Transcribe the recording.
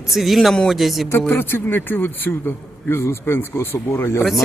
В цивільному одязі Та були. працівники отсюда, із Успенського собора, я знаю.